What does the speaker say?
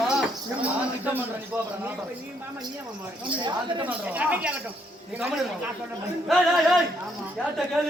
நான் திட்டம் பண்றேன், நீ போ அப்புறம் நான் நீ மாமா, நீ மாமா. நான் திட்டம் பண்றேன். எங்க அண்ணன் கேட்கட்டும். நீ கம்முனு இரு. நான் சொல்றேன். ஏய், ஏய், ஏய். கேட்ட கேள்வி.